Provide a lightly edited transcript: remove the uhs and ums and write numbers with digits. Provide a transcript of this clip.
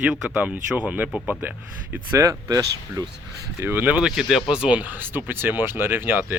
Гілка там нічого не попаде. І це теж плюс. І невеликий діапазон ступицею можна рівняти.